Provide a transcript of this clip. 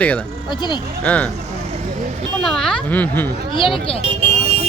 కదా. వచ్చినాయి. ఆ. అనుకున్నావా? ఇయ్యనికే.